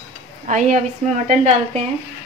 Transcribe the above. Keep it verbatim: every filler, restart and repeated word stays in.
आइए अब इसमें मटन डालते हैं।